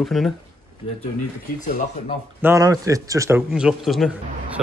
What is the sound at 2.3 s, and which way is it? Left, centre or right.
Speech, centre.